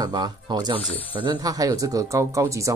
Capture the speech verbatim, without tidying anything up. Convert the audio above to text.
吧，好，这样子，反正它还有这个高高级招。